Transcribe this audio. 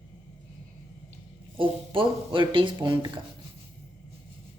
ഉപ്പ് 1 ടീസ്പൂൺ എടുക്കാം.